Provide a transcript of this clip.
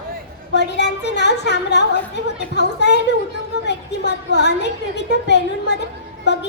वडिलांचे नाव शामराव असे होते. भाऊसाहेब हे उत्तुंग व्यक्तिमत्व, अनेक विविध पैलूंमध्ये.